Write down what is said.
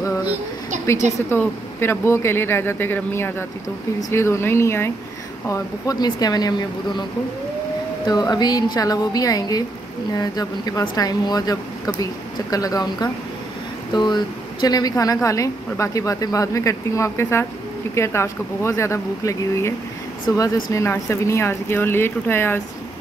पीछे से तो फिर अब्बू अकेले रह जाते अगर अम्मी आ जाती तो फिर, इसलिए दोनों ही नहीं आए। और बहुत मिस किया मैंने अम्मी अब्बू दोनों को। तो अभी इंशाल्लाह वो भी आएंगे जब उनके पास टाइम हुआ, जब कभी चक्कर लगा उनका। तो चलें अभी खाना खा लें और बाकी बातें बाद में करती हूँ आपके साथ, क्योंकि अरताश को बहुत ज़्यादा भूख लगी हुई है। सुबह से उसने नाश्ता भी नहीं आज किया और लेट उठाया आज।